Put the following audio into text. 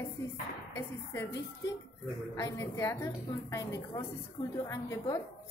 Es ist sehr wichtig, ein Theater und ein großes Kulturangebot.